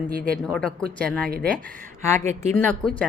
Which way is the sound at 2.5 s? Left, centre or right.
Centre.